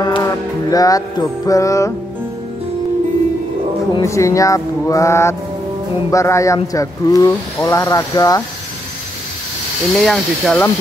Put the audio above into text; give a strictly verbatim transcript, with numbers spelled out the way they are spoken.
Bulat double, fungsinya buat ngumbar ayam jago olahraga. Ini yang di dalam.